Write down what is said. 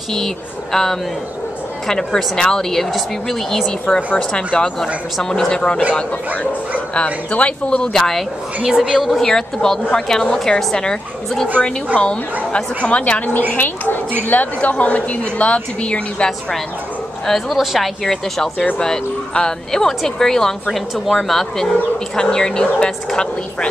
Key kind of personality. It would just be really easy for a first-time dog owner, for someone who's never owned a dog before. Delightful little guy. He's available here at the Baldwin Park Animal Care Center. He's looking for a new home, so come on down and meet Hank. He'd love to go home with you. He'd love to be your new best friend. He's a little shy here at the shelter, but it won't take very long for him to warm up and become your new best cuddly friend.